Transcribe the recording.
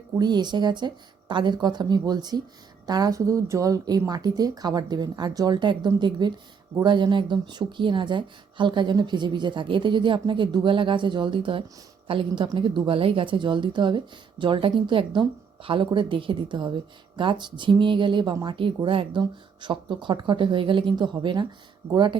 কুড়ি এসে গেছে তাদের কথা আমি বলছি। তারা শুধু জল এই মাটিতে খাবার দেবেন, আর জলটা একদম দেখবেন গোড়া যেন একদম শুকিয়ে না যায়, হালকা যেন ভিজে ভিজে থাকে। এতে যদি আপনাকে দুবেলা গাছে জল দিতে হয় তাহলে কিন্তু আপনাকে দুবেলাই গাছে জল দিতে হবে। জলটা কিন্তু একদম ভালো করে দেখে দিতে হবে। গাছ ঝিমিয়ে গেলে বা মাটির গোড়া একদম শক্ত খটখটে হয়ে গেলে কিন্তু হবে না। গোড়াটা।